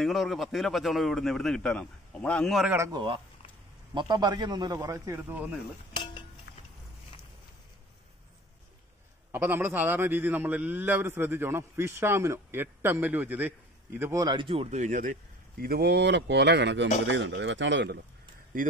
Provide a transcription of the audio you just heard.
നിങ്ങളവർക്ക് 10 kilo പച്ചമുളക് ഇവിടുന്ന് കിട്ടാനാണ്. നമ്മൾ അങ്ങ് വരെ കിടക്കുവാ, മൊത്തം പറിക്കുന്നൊന്നുമില്ല, കുറേശ്ശെ എടുത്തു പോകുന്നേ ഉള്ളൂ. അപ്പം നമ്മൾ സാധാരണ രീതി നമ്മളെല്ലാവരും ശ്രദ്ധിച്ചോണം. ഫിഷാമിനോ 8 ml വെച്ചത് ഇതുപോലെ അടിച്ചു കൊടുത്തു കഴിഞ്ഞാൽ ഇതുപോലെ കൊല കണക്ക് നമുക്ക് ഇതുണ്ട്. അതേ പച്ചമുളക് ഉണ്ടല്ലോ, ഇത്.